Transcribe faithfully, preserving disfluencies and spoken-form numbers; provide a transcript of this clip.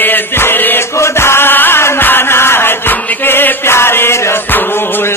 शेरे खुदा नाना है जिनके प्यारे रसूल।